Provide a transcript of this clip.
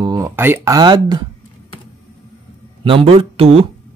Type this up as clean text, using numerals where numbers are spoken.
I add number 2.